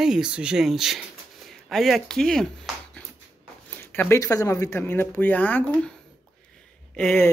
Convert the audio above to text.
É isso, gente. Aí aqui, acabei de fazer uma vitamina pro Iago.